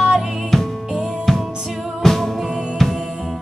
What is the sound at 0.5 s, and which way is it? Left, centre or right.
Music, centre.